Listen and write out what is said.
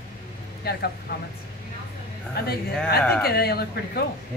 Got a couple comments. I think they look pretty cool.